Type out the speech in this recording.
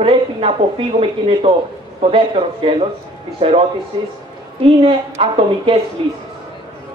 Πρέπει να αποφύγουμε, και είναι το δεύτερο σκέλος της ερώτησης, είναι ατομικές λύσεις.